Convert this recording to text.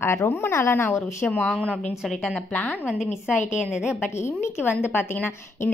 ரொம்ப நாளாக நான் ஒரு விஷயம் வாங்கணும் அப்படின்னு சொல்லிட்டு அந்த பிளான் வந்து மிஸ் ஆகிட்டே இருந்தது. பட் இன்றைக்கி வந்து பார்த்திங்கன்னா இந்த